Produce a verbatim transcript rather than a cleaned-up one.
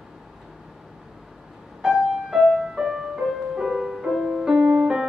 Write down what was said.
(no speech)